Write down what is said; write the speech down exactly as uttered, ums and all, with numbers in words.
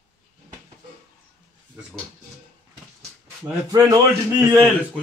Let's go. My friend, hold me well. Let's go.